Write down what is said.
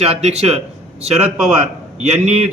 अध्यक्ष शरद पवार यांनी.